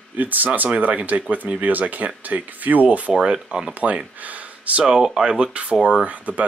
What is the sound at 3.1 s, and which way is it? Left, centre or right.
Speech, right.